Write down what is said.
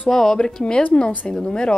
Sua obra, que mesmo não sendo numerosa,